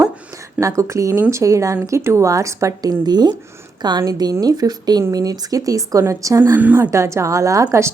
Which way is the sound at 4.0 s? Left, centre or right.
Right.